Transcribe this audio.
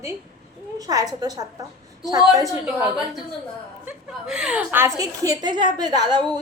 6:30, 7টা, 7টায় ছুটি হবে। আজকে খেতে যাবে দাদা।